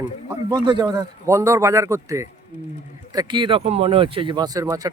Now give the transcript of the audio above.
আমি বন্ধ যাবো দাদা। বন্দর বাজার করতে। তা কি রকম মনে হচ্ছে যে বাঁশের মাচা?